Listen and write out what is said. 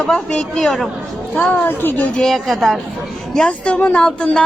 Sabah bekliyorum. Ta ki geceye kadar. Yastığımın altından.